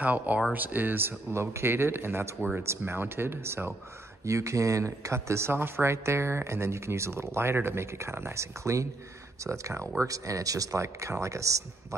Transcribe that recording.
How ours is located, and that's where it's mounted. So you can cut this off right there, and then you can use a little lighter to make it kind of nice and clean. So that's kind of works, and it's just like kind of like a